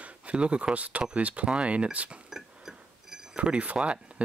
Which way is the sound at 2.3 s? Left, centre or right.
Centre.